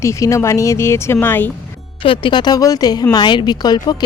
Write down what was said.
টিফিনও বানিয়ে দিয়েছে মাই। সত্যি কথা বলতে মায়ের বিকল্প।